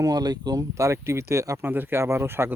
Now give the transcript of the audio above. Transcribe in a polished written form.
আসসালামু আলাইকুম, তারেক টিভিতে আপনাদেরকে আবারও স্বাগত।